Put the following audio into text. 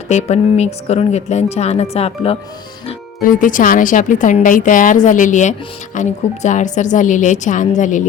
ते पण मी मिक्स करून घेतलं आणि छान असं आपलं इथे छान अशी आपली थंडाई तयार झालेली आहे आणि खूप जाडसर झालेली आहे, छान झालेली.